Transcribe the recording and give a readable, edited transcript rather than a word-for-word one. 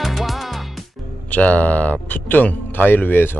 자, 풋등 die를 위해서.